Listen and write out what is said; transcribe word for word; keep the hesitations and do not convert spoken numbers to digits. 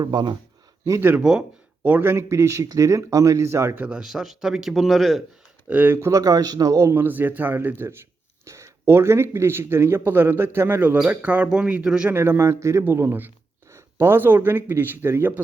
Bana. Nedir bu? Organik bileşiklerin analizi arkadaşlar. Tabii ki bunları e, kulak aşinalı olmanız yeterlidir. Organik bileşiklerin yapılarında temel olarak karbon ve hidrojen elementleri bulunur. Bazı organik bileşiklerin yapısı